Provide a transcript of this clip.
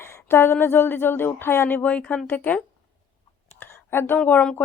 তার জন্য জলদি জলদি উঠাই আনিব এখান থেকে, একদম গরম।